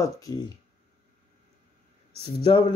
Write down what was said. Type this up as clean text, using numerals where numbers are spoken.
С вдавленным.